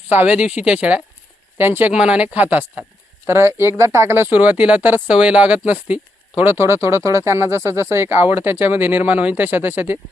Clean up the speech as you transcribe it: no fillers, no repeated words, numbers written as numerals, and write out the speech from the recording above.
सहाव्या दिवशी त्या शेळ्या त्यांच्या एक मनाने खात असतात. तर एकदा टाकलं सुरुवातीला तर सवय लागत नसती, थोडं थोडं थोडं थोडं त्यांना जसं जसं एक आवड त्याच्यामध्ये निर्माण होईल तशा तशा ते.